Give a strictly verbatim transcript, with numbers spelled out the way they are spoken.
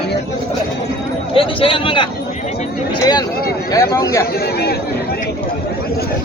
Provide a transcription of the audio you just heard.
हे ती शेयान मगा, शेयान शेळ्या पाहून घ्या.